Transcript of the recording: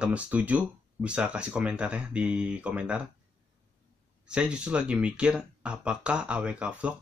Teman setuju, bisa kasih komentarnya di komentar. Saya justru lagi mikir apakah AWK Vlog